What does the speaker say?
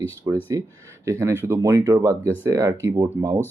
List করেছি, যেখানে শুধু মনিটর বাদ গেছে আর কিবোর্ড, মাউস।